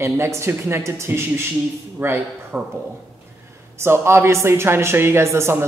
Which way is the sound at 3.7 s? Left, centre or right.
Right.